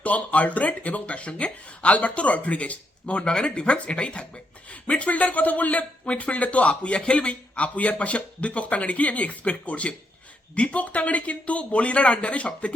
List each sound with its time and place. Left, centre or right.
0.0 s speech: left